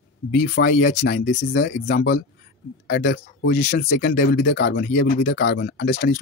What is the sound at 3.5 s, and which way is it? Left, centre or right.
Speech, left.